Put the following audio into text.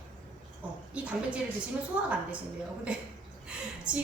이 단백질을 드시면 소화가 안 되신대요. 근데.